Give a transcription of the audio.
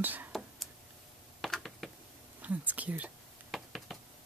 That's cute.